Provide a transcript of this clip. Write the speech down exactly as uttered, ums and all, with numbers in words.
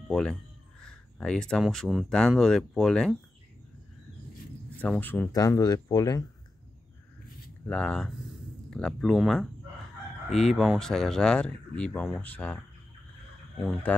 Polen. Ahí estamos untando de polen. Estamos untando de polen la, la pluma y vamos a agarrar y vamos a untar.